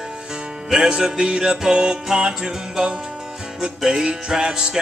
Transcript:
There's a beat up old pontoon boat with bait traps.